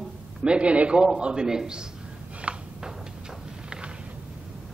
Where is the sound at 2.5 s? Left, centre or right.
Centre.